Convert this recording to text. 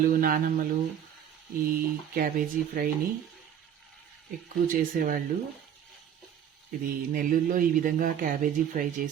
నానమ్మలు ఈ క్యాబేజీ ఫ్రైని ఎక్కువ చేసేవాళ్ళు. ఇది నెల్లూరులో ఈ విధంగా క్యాబేజీ ఫ్రై చేసి.